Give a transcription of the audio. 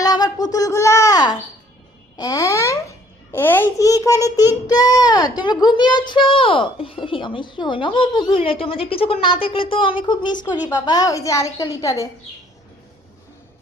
আমার পুতুলগুলা, হ্যাঁ, এই যে এখানে তিনটা, তোমরা ঘুমিয়েছো? আমার সোনা বাবুগুলো, তোমাদের কিছুক্ষণ না দেখলে তো আমি খুব মিস করি বাবা। ওই যে আরেকটা লিটারে।